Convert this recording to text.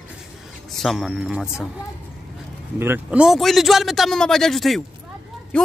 እሷ ማንንም አትሰማም። No ቆይ ልጁ አልመጣምማ ባጃጁ ተይው።